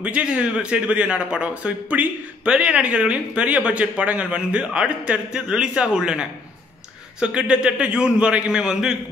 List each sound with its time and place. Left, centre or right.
0.0 s a man's voice: centre